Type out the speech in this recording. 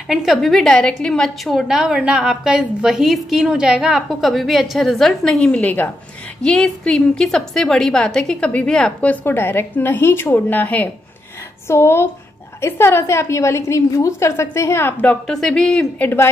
And कभी भी directly मत छोड़ना, वरना आपका वही स्किन हो जाएगा, आपको कभी भी अच्छा रिजल्ट नहीं मिलेगा। ये इस क्रीम की सबसे बड़ी बात है कि कभी भी आपको इसको डायरेक्ट नहीं छोड़ना है। सो इस तरह से आप ये वाली क्रीम यूज़ कर सकते हैं। आप डॉक्टर से भी एडवाइस